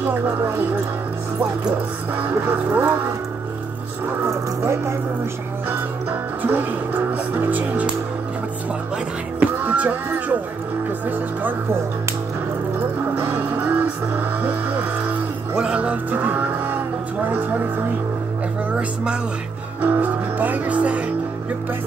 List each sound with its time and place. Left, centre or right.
2.1 s speech: right
6.4 s speech: right
9.4 s music: right
12.7 s music: right
15.5 s music: centre
19.8 s music: right